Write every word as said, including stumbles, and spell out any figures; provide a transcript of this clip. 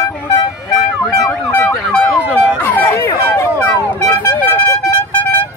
Me dis pas qu'on monte le terrain de cross là.